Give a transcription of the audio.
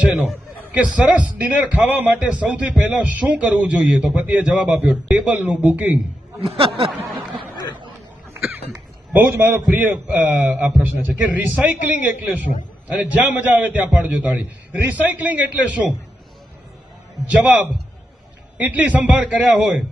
છે એનો કે સરસ ડિનર ખાવા માટે સૌથી પહેલા શું કરવું જોઈએ? તો પતિએ જવાબ આપ્યો, ટેબલનું બુકિંગ. બહુ જ મારો પ્રિય આ પ્રશ્ન છે કે રિસાયકલિંગ એટલે શું? અને જ્યાં મજા આવે ત્યાં પાડજો તાળી. રિસાયકલિંગ એટલે શું? જવાબ, ઇડલી સંભાર કર્યા હોય.